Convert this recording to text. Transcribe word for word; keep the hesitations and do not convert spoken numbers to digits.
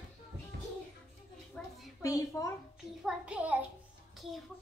P for? P for pear. K for.